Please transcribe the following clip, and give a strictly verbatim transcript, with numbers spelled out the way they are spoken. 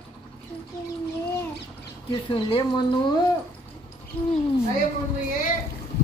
की सुन ले मनु, अरे मनु ये।